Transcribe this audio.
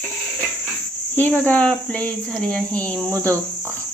हे बघा, आपले झाले आहे मोदक.